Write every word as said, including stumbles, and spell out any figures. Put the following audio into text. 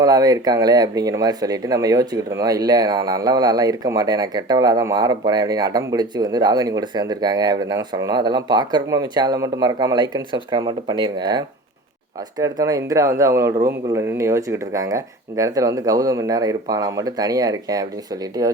நல்லவளாகவே இருக்காங்களே அப்படிங்கிற மாதிரி சொல்லிட்டு நம்ம யோசிச்சுக்கிட்டு இருந்தோம். இல்லை, நான் நல்லவளாலாம் இருக்க மாட்டேன், நான் கெட்டவளாக தான் மாற போகிறேன் அப்படின்னு அடம் பிடிச்சி வந்து ராகினி கூட சேர்ந்துருக்காங்க அப்படின்னு தாங்க சொல்லணும். அதெல்லாம் பார்க்குறதுக்கு நம்ம சேனலை மட்டும் மறக்காமல் like and subscribe மட்டும் பண்ணிடுங்க. ஃபஸ்ட்டு எடுத்தோன்னா இந்திரா வந்து அவங்களோட ரூமுக்குள்ளே நின்று யோசிச்சுக்கிட்டு இருக்காங்க. இந்த இடத்துல வந்து கௌதம் இந்நேரம் இருப்பான், நான் மட்டும் தனியாக இருக்கேன் அப்படின்னு சொல்லிட்டு.